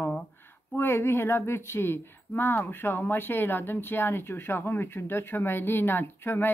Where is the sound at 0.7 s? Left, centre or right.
Left.